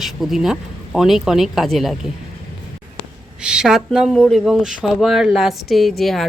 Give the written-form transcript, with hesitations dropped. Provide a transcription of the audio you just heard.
পুদিনা অনেক অনেক কাজে লাগে। 7 নম্বর এবং সবার লাস্টে যে।